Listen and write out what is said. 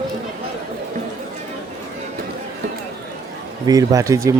Veer Bhathiji.